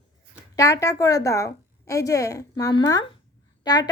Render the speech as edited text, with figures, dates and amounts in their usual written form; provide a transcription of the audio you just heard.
Tata করে দাও। এই যে মাম্মা, টাটা।